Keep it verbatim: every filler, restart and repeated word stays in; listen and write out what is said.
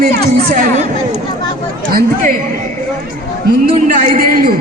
మీరు చూశారు. అందుకే ముందుండే ఐదేళ్ళు.